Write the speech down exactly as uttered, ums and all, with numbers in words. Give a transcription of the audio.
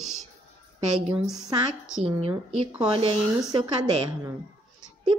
Pegue um saquinho e cole aí no seu caderno.